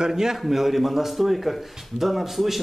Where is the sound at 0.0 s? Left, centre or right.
Centre.